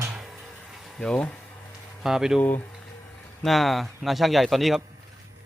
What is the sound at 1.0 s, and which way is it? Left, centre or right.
Speech, centre.